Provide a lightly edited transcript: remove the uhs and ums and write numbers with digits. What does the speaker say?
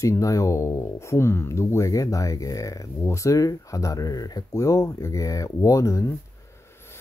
수 있나요? Whom 누구에게? 나에게. 무엇을? 하나를 했고요. 여기에 one은.